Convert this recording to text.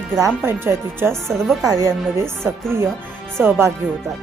ग्रामपंचायतीच्या सर्व कार्यांमध्ये सक्रिय सहभागी होतात.